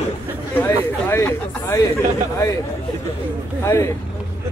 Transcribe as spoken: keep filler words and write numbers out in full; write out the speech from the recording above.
Aí, aí, aí, aí, aí.